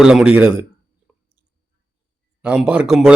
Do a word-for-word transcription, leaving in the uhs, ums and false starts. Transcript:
கொள்ள முடிகிறது. நாம் பார்க்கும் பொழுது.